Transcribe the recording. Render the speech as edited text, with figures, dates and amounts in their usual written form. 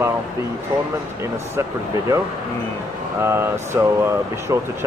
About the tournament in a separate video. So be sure to check.